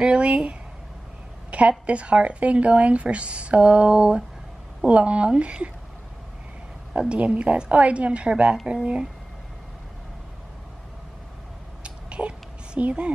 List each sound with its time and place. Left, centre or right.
0.0 s speech: right
7.0 s speech: right
7.7 s speech: right
11.8 s a sound: right